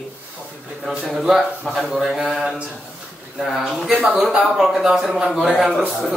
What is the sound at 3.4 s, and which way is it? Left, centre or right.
A man's voice, centre.